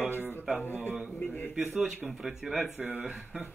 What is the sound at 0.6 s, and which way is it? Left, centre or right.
Speech, left.